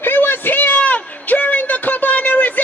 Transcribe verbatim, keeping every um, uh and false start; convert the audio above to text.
Who was here during the Kobani.